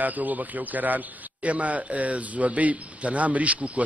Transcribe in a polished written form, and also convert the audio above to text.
هاتووە بۆ بەخێوکەران. ئێمە زۆربەی تەنها مریشک و.